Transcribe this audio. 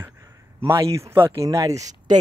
My you fucking United States.